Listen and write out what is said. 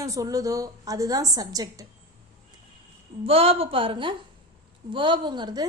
சொல்லுதோ அதுதான் subject. Verb பாருங்க. வேர்புங்கிறது.